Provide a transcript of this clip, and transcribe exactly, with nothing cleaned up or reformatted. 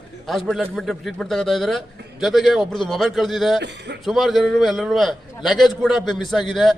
Hospital admit treatment ತಗೋತಾ ಇದ್ದಾರೆ. ಜೊತೆಗೆ ಒಬ್ರದ್ದು ಮೊಬೈಲ್ ಕಳೆದಿದೆ. ಸುಮಾರು ಜನರು ಎಲ್ಲರೂ ಲಗೇಜ್ ಕೂಡ ಮಿಸ್ ಆಗಿದೆ.